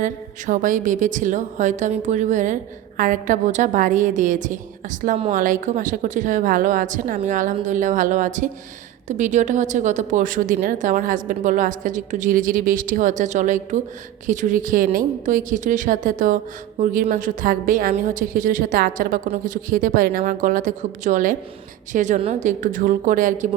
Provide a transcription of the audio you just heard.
সবাই ভেবেছিল হয়তো আমি পরিবারের আরেকটা বোঝা বাড়িয়ে দিয়েছি। আসসালামু আলাইকুম, আশা করছি সবাই ভালো আছেন। আমিও আলহামদুলিল্লাহ ভালো আছি। তো ভিডিওটা হচ্ছে গত পরশু দিনের। তো আমার হাজব্যান্ড বললো আজকে যে একটু ঝিরিঝিরি বৃষ্টি হচ্ছে, চলো একটু খিচুড়ি খেয়ে নেই। তো এই খিচুড়ির সাথে তো মুরগির মাংস থাকবেই। আমি হচ্ছে খিচুড়ির সাথে আচার বা কোনো কিছু খেতে পারি না, আমার গলাতে খুব জ্বলে, সেজন্য তো একটু ঝোল করে আর কি।